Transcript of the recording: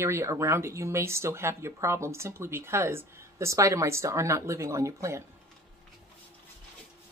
Area around it, you may still have your problem simply because the spider mites are not living on your plant.